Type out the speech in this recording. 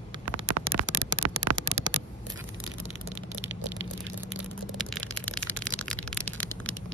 (no speech)